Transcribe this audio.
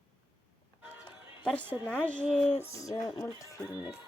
Персонажі з мультфільмів.